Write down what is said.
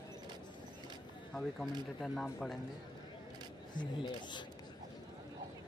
अभी कमेंटेटर नाम पढ़ेंगे।